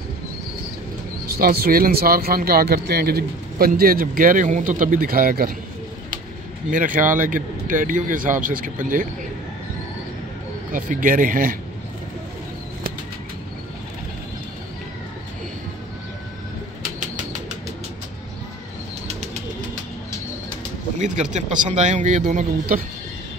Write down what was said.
उस्ताद सुहेल अंसार खान कहा करते हैं कि जी पंजे जब गहरे हों तो तभी दिखाया कर। मेरा ख्याल है कि टैडियों के हिसाब से इसके पंजे काफ़ी गहरे हैं। उम्मीद करते हैं पसंद आए होंगे ये दोनों कबूतर।